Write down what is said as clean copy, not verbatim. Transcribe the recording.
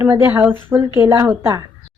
मध्ये हाऊसफुल केला होता.